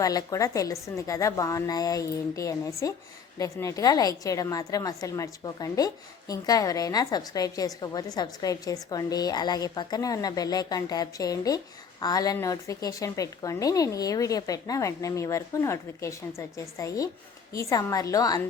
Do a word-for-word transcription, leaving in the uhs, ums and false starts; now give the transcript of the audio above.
వాళ్ళకి కూడా తెలుస్తుంది కదా బాగున్నాయా ఏంటి అనేసి. డెఫినెట్గా లైక్ చేయడం మాత్రం అస్సలు మర్చిపోకండి. ఇంకా ఎవరైనా సబ్స్క్రైబ్ చేసుకోకపోతే సబ్స్క్రైబ్ చేసుకోండి. అలాగే పక్కనే ఉన్న bell icon tap చేయండి, ఆల్ అని నోటిఫికేషన్ పెట్టుకోండి. నేను ఏ వీడియో పెట్టినా వెంటనే మీ వరకు నోటిఫికేషన్స్ వచ్చేస్తాయి. ఈ సమ్మర్లో.